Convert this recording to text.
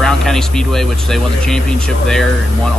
Brown County Speedway, which they won the championship there and won